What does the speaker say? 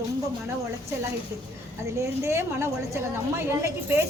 ரொம்ப மன உளைச்சல் ஆயிட்டு, அதுலேருந்தே மன உளைச்சல். அந்த அம்மா என்னைக்கு பேசி.